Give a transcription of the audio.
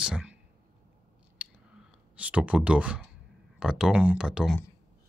Сто пудов. Потом.